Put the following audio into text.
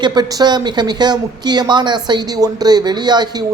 பெற்ற மிக மிக முக்கியமான செய்தி ஒன்று வெளியாகி.